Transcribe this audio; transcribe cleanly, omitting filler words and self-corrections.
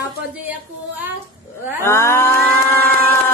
Pwede ako ah. Ah!